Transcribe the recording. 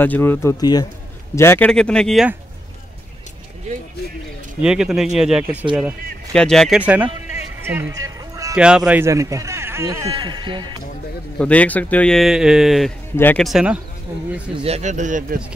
ज़रूरत होती है। जैकेट कितने की है? ये कितने की है जैकेट्स वगैरह? क्या जैकेट्स है ना? हाँ जी। क्या प्राइस है इनका? ये 650 है। तो देख सकते हो ये जैकेट्स है ना? जैकेट।